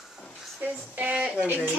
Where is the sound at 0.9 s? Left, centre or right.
Right.